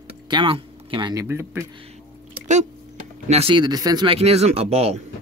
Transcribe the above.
Come on. Come on. Boop. Now see the defense mechanism? A ball.